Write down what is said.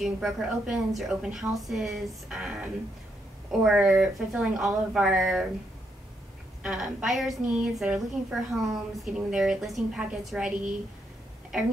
Doing broker opens or open houses, or fulfilling all of our buyers' needs that are looking for homes, getting their listing packets ready.